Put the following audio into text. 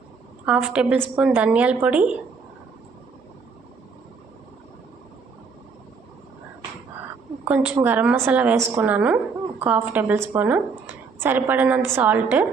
Half table spoon ధనియాల పొడి, కొంచెం గరం మసాలా వేసుకున్నాను ఒక half table spoon, సరిపడినంత సాల్ట్.